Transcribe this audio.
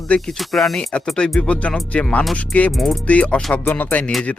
কিছু প্রাণী এতটাই বিপজ্জনক যে মানুষকে মুহূর্তেই অসাবধানতায় নিয়ে যেতে।